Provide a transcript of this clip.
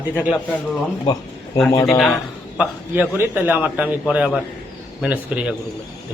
থাকলে আপনার লোন। বাহ, আর যদি না ইয়া করি তাহলে আমারটা আমি পরে আবার ম্যানেজ করে ইয়া করবো।